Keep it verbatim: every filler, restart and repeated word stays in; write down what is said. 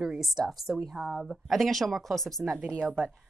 Stuff. So we have, I think I show more close-ups in that video, but